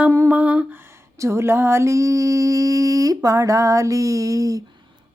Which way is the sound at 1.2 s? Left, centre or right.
Right.